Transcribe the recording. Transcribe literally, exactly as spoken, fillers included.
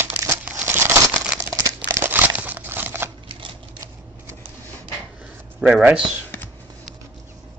Ray Rice.